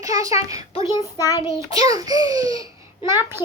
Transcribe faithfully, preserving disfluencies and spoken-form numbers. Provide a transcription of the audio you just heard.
Arkadaşlar, bugün sizlerle birlikte ne yapıyoruz?